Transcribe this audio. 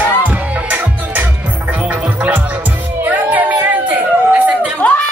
Creo que mi gente, ese.